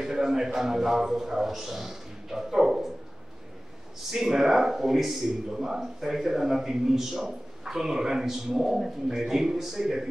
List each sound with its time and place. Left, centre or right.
0.0 s a man's voice: centre
4.1 s a man's voice: centre